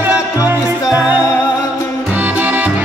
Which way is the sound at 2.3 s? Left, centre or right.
Right.